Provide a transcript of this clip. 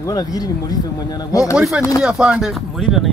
Nilikuwa nafikiri ni Morife mwenye anakuwa. Morife nini afande? Morife.